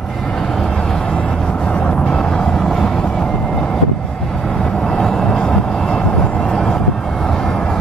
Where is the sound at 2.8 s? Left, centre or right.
Centre.